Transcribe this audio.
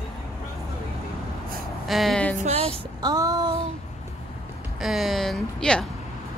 And Fresh. Oh. And yeah.